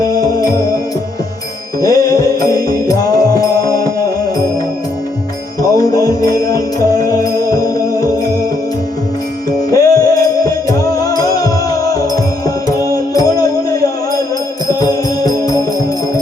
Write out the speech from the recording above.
हे ध्यान आवडे निरंतर, हे ध्यान तुळस.